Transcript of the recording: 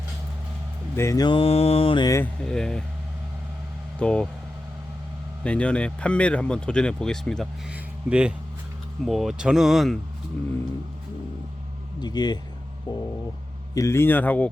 내년에 또 내년에 판매를 한번 도전해 보겠습니다. 근데 뭐 저는 이게 뭐 1, 2년 하고.